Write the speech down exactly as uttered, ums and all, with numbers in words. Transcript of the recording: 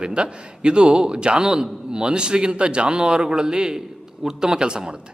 ಇದು ಜಾನು ಮನುಷ್ಯರಿಗಿಂತ ಜಾನುವಾರುಗಳಲ್ಲಿ ಉತ್ತಮ ಕೆಲಸ ಮಾಡುತ್ತೆ.